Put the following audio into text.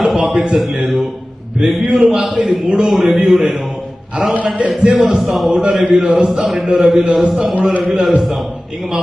పంపించట్లేదు. రివ్యూలు మాత్రం ఇది మూడో రివ్యూ. నేను అరవమంటే ఎంతసేపు అరుస్తాం? ఒకటో రివ్యూలో అరుస్తాం, రెండో రివ్యూలో అరుస్తాం, మూడో రివ్యూలో అరుస్తాం. ఇంక మా